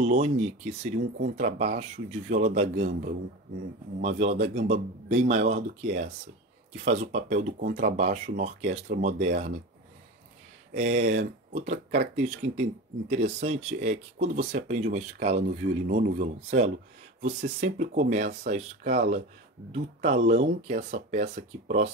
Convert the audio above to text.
Violone, que seria um contrabaixo de viola da gamba, uma viola da gamba bem maior do que essa, que faz o papel do contrabaixo na orquestra moderna. Outra característica interessante é que quando você aprende uma escala no violino ou no violoncelo, você sempre começa a escala do talão, que é essa peça aqui